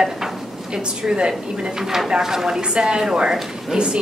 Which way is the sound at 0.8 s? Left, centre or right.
Right.